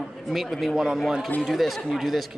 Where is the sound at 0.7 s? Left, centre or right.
Centre.